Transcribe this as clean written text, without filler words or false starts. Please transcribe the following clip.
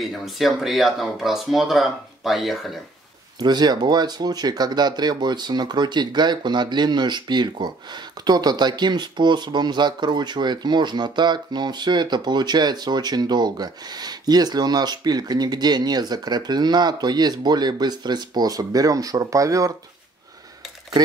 Видим. Всем приятного просмотра. Поехали! Друзья, бывают случаи, когда требуется накрутить гайку на длинную шпильку. Кто-то таким способом закручивает, можно так, но все это получается очень долго. Если у нас шпилька нигде не закреплена, то есть более быстрый способ. Берем шуруповерт.